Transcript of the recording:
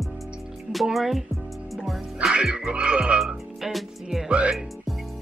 Boring. Boring. Not even gonna lie. It's, yeah. But hey.